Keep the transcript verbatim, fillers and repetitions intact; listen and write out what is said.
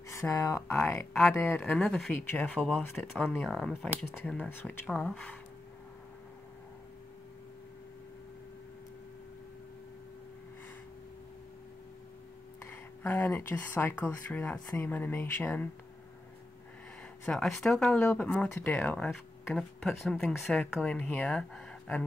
So I added another feature for whilst it's on the arm. If I just turn that switch off, and it just cycles through that same animation. So I've still got a little bit more to do. I'm gonna put something circle in here and